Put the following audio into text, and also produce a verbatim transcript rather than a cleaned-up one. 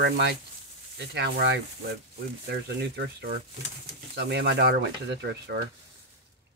In my the town where I live, we, there's a new thrift store. So me and my daughter went to the thrift store.